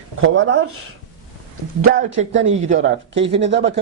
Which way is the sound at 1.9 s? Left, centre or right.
Centre.